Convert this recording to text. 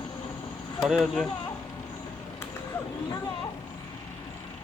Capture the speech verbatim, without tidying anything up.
잘해야지. 훌륭해.